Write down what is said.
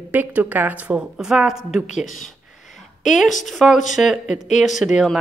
pictokaart voor vaatdoekjes. Eerst vouwt ze het eerste deel naar